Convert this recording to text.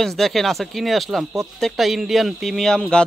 দেখেন আজকে কিনে আসলাম প্রত্যেকটা ইন্ডিয়ান প্রিমিয়াম।